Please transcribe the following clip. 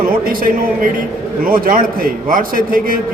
Notice નો મળી, નો જાણ થઈ, વારસાઈ થઈ ગઈ.